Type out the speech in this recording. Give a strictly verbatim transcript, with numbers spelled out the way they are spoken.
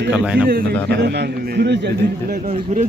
का लाइनअप नज़र आ रहा है। ये देखिए।